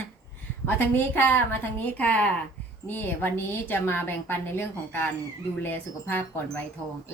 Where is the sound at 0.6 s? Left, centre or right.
Left.